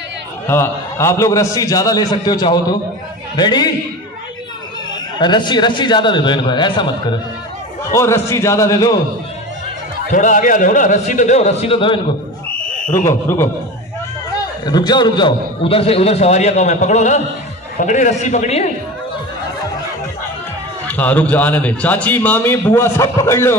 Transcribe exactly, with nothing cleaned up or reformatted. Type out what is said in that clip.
हाँ, आप लोग रस्सी ज्यादा ले सकते हो चाहो तो। रेडी? रस्सी रस्सी ज्यादा दे दो इनको, ऐसा मत करो। और रस्सी ज्यादा दे दो, थोड़ा आगे आ जाओ ना, रस्सी तो दो, रस्सी तो दो इनको। रुको रुको, रुक जाओ रुक जाओ, उधर से उधर सवारियां कम है, पकड़ो ना, पकड़ी रस्सी पकड़िए। हाँ रुक जाओ, आने दे। चाची मामी बुआ सब पकड़ लो।